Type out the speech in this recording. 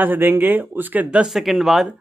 से देंगे, उसके 10 सेकंड बाद।